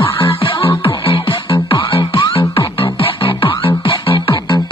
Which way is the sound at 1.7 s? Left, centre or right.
Left.